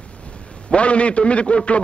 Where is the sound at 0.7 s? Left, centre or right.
Left.